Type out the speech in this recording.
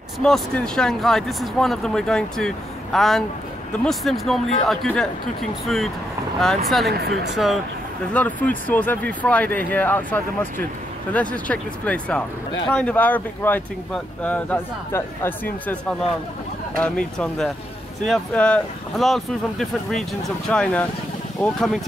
Mosque in Shanghai, this is one of them we're going to, and the Muslims normally are good at cooking food and selling food, so there's a lot of food stores every Friday here outside the masjid. So let's just check this place out. Kind of Arabic writing, but that I assume says halal meat on there. So you have halal food from different regions of China all coming.